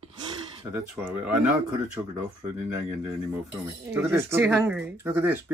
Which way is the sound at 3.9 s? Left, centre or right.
Centre.